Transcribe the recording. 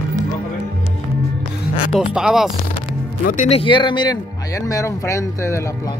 Tostadas. No tiene cierre, miren. Allá en mero enfrente de la plaza.